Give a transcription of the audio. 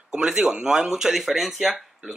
Como les digo, no hay mucha diferencia. Los